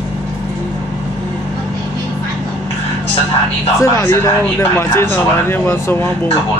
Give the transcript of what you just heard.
สถานีต่อไป สถานีต่อไป สถานีปลายทางสุวรรณภูมิ ขบวน